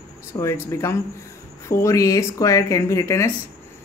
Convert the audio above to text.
So it's become 4a square can be written as